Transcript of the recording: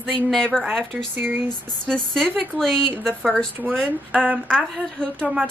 The Never After series, specifically the first one. I've had Hooked on my